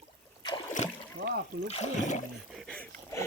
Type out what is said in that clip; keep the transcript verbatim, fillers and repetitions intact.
ว่ากูลุกขึ้น.